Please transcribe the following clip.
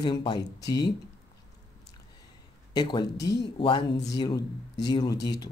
By D equal D 1 0 0 D 2.